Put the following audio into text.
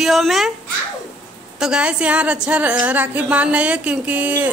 Video में। तो guys यहाँ रक्षा राखी बांध रही है क्योंकि।